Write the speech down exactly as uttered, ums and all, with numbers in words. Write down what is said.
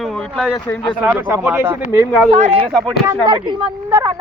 ఇట్లా చేస్తే ఏం చేస్తాం అసలు ఆమెకు సపోర్ట్ చేసింది మేము కాదు, ఈయన సపోర్ట్ చేసిన ఆమెకి. టీం అందరూ.